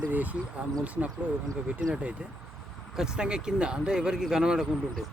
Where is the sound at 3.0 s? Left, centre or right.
Centre.